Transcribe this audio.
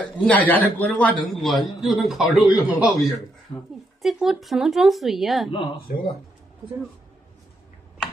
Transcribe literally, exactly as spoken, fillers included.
你俩家这锅是万能锅，又能烤肉又能烙饼。这锅挺能装水呀。行了。我这。